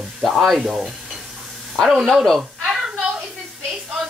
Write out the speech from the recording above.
The eye though. I don't know though. I don't know if it's based on.